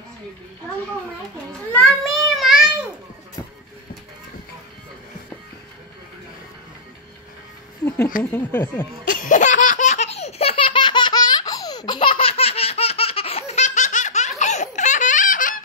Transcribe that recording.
Mommy, mine.